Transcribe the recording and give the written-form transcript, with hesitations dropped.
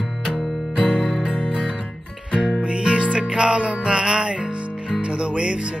We used to call them the highest till the waves took